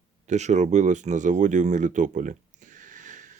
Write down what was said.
Те, що робилось на заводі в Мелітополі.